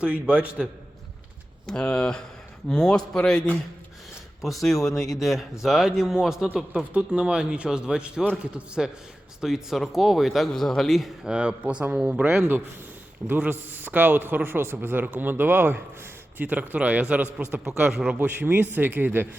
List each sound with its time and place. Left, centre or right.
0.0 s speech: centre
1.6 s speech: centre
4.4 s a man's voice: centre
11.3 s speech: centre
13.2 s a man's voice: right
16.4 s a man's voice: right
18.2 s a man's voice: right